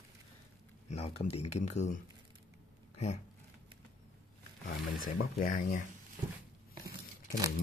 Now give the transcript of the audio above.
Nồi cơm điện kim cương ha. Rồi mình sẽ bóc ra nha. Cái này.